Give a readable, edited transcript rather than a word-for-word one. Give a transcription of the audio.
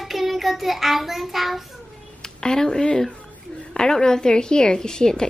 Can we go to Adeline's house? I don't know. I don't know if they're here because she didn't text.